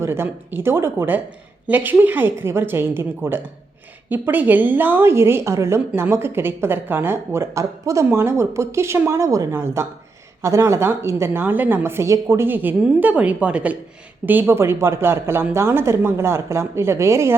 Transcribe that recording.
விரதம், இதோடு கூட லக்ஷ்மி ஹயக்ரீவர் ஜெயந்தியும் கூட. இப்படி எல்லா இறை அருளும் நமக்கு கிடைப்பதற்கான ஒரு அற்புதமான ஒரு பொக்கிஷமான ஒரு நாள் தான். அதனால தான் இந்த நாளில் நம்ம செய்யக்கூடிய எந்த வழிபாடுகள், தீப வழிபாடுகளாக இருக்கலாம், தான தர்மங்களாக இருக்கலாம், இல்லை வேறு.